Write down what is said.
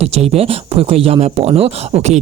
တစ်ကြိမ်ပဲဖွင့်ခွင့်ရမယ်ပေါ့နော်။ Okay.